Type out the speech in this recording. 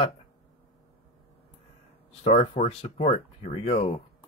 Star Force support. Here we go.